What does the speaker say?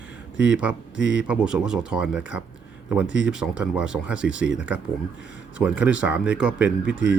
ที่พระอุโบสถวัดโสธรนะครับในวันที่ 22 ธันวาคม 2544 นะครับผมส่วนครั้งที่3นี้ก็เป็นพิธี